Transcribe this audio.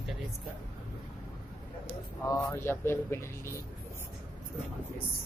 है इसका। और यहाँ पे अभी बेनेली।